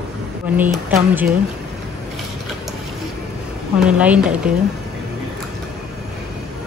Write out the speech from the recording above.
Warna hitam je. Warna lain tak ada.